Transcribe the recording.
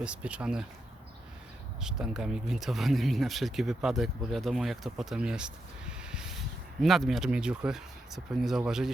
Zabezpieczany sztangami gwintowanymi na wszelki wypadek, bo wiadomo, jak to potem jest. Nadmiar miedziuchy, co pewnie zauważyliście.